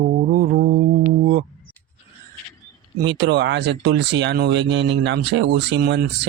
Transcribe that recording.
મિત્રો, આ છે તુલસી. આનું વૈજ્ઞાનિક નામ છે ઓસિમન.